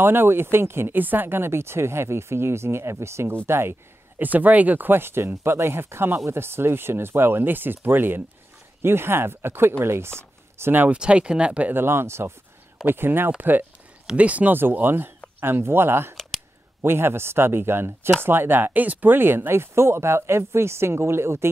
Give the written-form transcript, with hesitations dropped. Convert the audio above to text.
I know what you're thinking, is that going to be too heavy for using it every single day? It's a very good question, but they have come up with a solution as well, and this is brilliant. You have a quick release. So now we've taken that bit of the lance off. We can now put this nozzle on, and voila, we have a Stubbi gun, just like that. It's brilliant. They've thought about every single little